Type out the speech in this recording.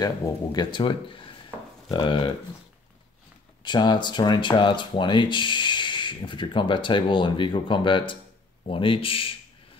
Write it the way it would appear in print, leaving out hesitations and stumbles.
Yet. We'll get to it. The charts, terrain charts, one each. Infantry combat table and vehicle combat, one each.